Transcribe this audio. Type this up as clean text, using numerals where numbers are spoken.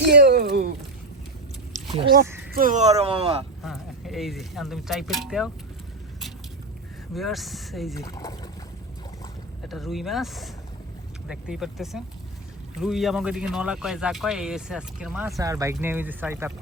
কত বড় মামা। হ্যাঁ, এই যে এখন তুমি চাই পেতে দাও। ভিউয়ার্স, এই যে এটা রুই মাছ দেখতেই পারতেছেন। রুই আমাকে দিকে নলা কয় যা কয়। এই হচ্ছে আজকের মাছ। আর বাইক নিয়ে আমি যে চাই।